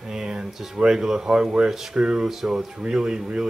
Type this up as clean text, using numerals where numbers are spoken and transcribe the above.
And just regular hardware screw, so it's really, really